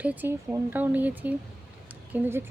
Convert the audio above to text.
উঠেছি, ফোনটাও নিয়েছি, কিন্তু যে।